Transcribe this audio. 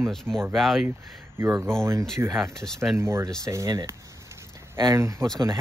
Is more value, you are going to have to spend more to stay in it. And what's going to